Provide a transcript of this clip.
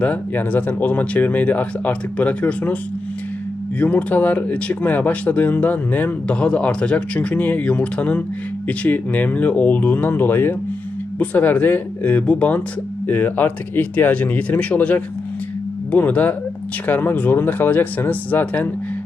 Yani zaten o zaman çevirmeyi de artık bırakıyorsunuz. Yumurtalar çıkmaya başladığında nem daha da artacak. Çünkü niye? Yumurtanın içi nemli olduğundan dolayı bu sefer de bu bant artık ihtiyacını yitirmiş olacak. Bunu da çıkarmak zorunda kalacaksınız. Zaten.